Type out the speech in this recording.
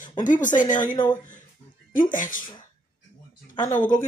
When people say now, you know what? You extra. I know, well, go get.